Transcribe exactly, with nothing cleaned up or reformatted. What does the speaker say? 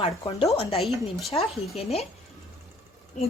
ಮಾಡಿಕೊಂಡು ಒಂದು ಐದು ನಿಮಿಷ ಹೀಗೇ.